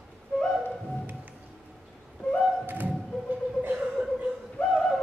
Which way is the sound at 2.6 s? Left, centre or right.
Right.